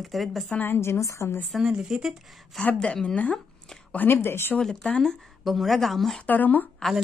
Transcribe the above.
المكتبات، بس أنا عندي نسخة من السنة اللي فاتت فهبدأ منها، وهنبدأ الشغل بتاعنا بمراجعة محترمة على.